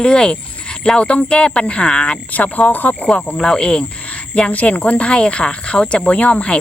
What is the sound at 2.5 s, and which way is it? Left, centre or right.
Speech, left.